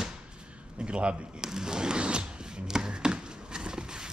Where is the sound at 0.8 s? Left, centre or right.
Right.